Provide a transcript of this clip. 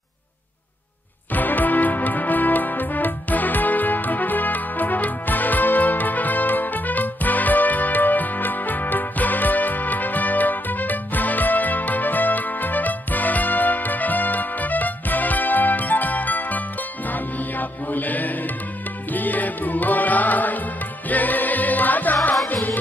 নানিয়া ফুলে দিয়ে ফুৱৰাই।